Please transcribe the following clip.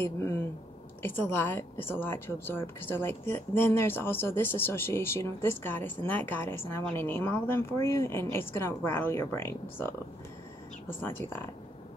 It's a lot. It's a lot to absorb because they're like, then there's also this association with this goddess and that goddess, and I want to name all of them for you, and it's going to rattle your brain. So let's not do that.